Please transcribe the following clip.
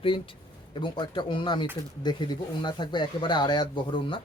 Print এবং একটা ওড়না আমি একটা দেখে দিব। ওড়না থাকবে একেবারে 2.5 হাত বহর ওড়না।